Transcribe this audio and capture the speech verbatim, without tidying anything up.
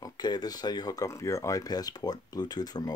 Okay, this is how you hook up your iPazzPort Bluetooth remote.